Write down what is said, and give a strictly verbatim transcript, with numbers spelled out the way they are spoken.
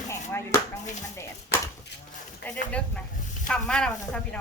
แห้งว่าอยู่กลางเว้นมันแดด แต่เด็กๆนะค่ำมากนะว่าซั่นพี่น้อง.